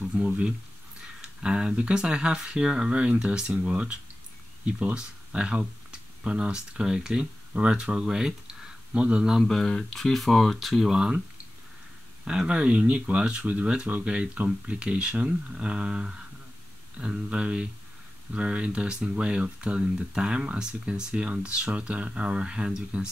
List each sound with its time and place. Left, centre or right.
0.2 s speech: right
9.5 s speech: centre
12.3 s speech: centre